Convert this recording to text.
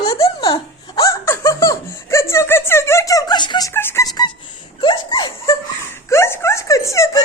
Yakaladın mı? Aa, kaçıyor kaçıyor Görkem, koş koş koş koş koş. Koş koş. Koş koş, kaçıyor.